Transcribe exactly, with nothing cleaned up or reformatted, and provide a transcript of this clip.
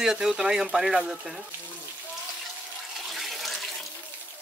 दिए थे उतना ही हम पानी डाल देते हैं।